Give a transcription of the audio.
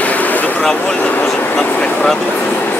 Добровольно может нам сказать продукцию.